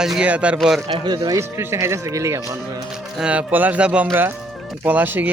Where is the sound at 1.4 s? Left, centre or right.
Right.